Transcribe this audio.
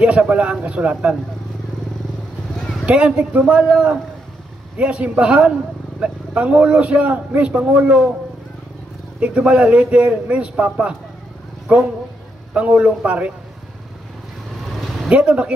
Diya sa balaang kasulatan. Kay ang tigdumala diya simbahan, pangulo siya, means pangulo, tigdumala leader means papa, kung pangulong pare. Diya ito.